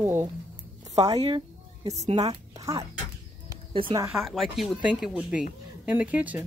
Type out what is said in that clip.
Fire, it's not hot. It's not hot like you would think it would be in the kitchen.